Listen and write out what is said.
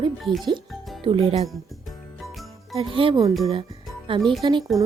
ভেজে তুলে রাখব। আর হ্যাঁ বন্ধুরা, আমি এখানে কোনো